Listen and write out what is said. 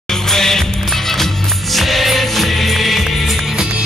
Win. City.